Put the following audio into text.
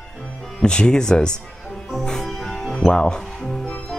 Jesus. Wow.